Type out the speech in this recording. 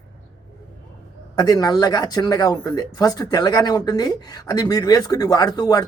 అది నల్లగా చిన్నగా ఉంటుంది. ఫస్ట్ తెల్లగానే ఉంటుంది. అది మీరు వేసుకుని వాడుతూ వాడుతూ.